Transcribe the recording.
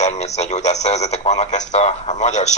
Természetgyógyász szervezetek vannak, ezt a magyar.